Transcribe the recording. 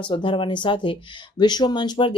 વધારવાની સાથે વિશ્વ મંચ પર.